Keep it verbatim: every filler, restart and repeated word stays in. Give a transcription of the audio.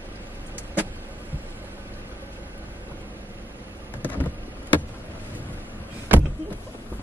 (no speech)